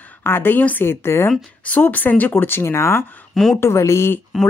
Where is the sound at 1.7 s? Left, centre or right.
Left.